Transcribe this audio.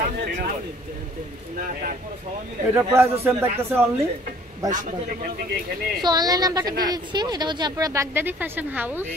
এটার price same থাকতেছে only 2200 টাকা। সো অনলাইন নাম্বারটা দিয়ে দিচ্ছি, এটা হচ্ছে আপনারা বাগদাদি ফ্যাশন হাউস।